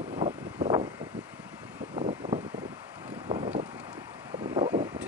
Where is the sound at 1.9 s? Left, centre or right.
Right.